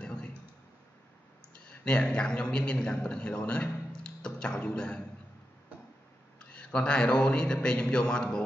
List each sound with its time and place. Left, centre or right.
0.0 s clicking: centre
1.7 s speech: centre
6.4 s a man's voice: centre